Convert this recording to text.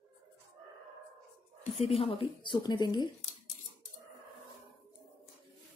इसे भी हम अभी सूखने देंगे।